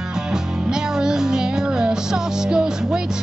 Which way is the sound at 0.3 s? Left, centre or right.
Centre.